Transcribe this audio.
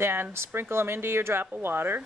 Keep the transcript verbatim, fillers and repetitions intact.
Then sprinkle them into your drop of water.